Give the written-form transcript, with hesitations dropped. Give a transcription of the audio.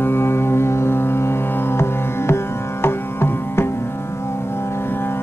(no speech)